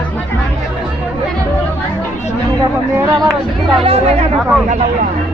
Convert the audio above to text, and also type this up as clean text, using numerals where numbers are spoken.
দেখো মেয়েরা আবার ওইদিকে দাঁড়িয়ে রয়েছে।